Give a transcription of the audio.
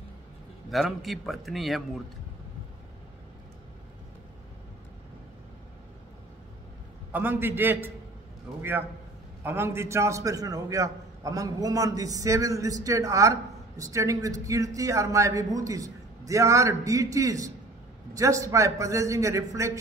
धर्म की पत्नी है मूर्ति। Among the death हो गया, among the transformation हो गया, among women the seven listed are standing with Kirti are my vibhutis. They are deities just by possessing a reflection.